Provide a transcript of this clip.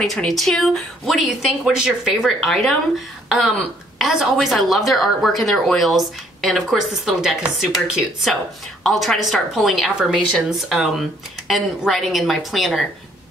2022. What do you think? What is your favorite item? As always, I love their artwork and their oils. And of course, this little deck is super cute. So I'll try to start pulling affirmations and writing in my planner.